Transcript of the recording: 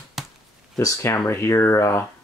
This camera here,